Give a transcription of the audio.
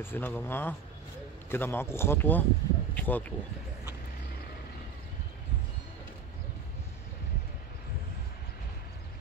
شايفين يا جماعة كده معاكم خطوة خطوة.